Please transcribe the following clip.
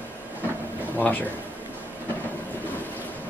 Washer.